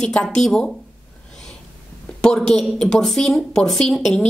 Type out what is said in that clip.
Significativo porque por fin el